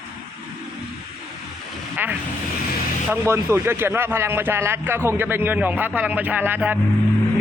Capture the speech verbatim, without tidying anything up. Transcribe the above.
อ่ะ ข้างบนสุดก็เขียนว่าพลังประชารัฐก็คงจะเป็นเงินของพรรคพลังประชารัฐครับ